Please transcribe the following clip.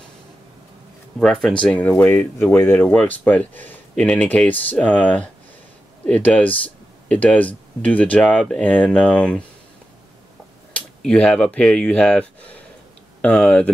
referencing the way that it works. But in any case, it does do the job. And you have up here, you have the